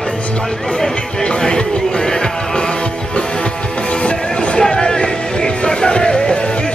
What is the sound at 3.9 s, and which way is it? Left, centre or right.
Music, left.